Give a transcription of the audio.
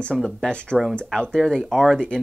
Some of the best drones out there. They are the